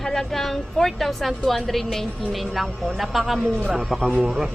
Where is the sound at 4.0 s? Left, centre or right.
Centre.